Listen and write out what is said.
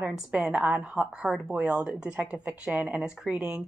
spin on hard-boiled detective fiction and is creating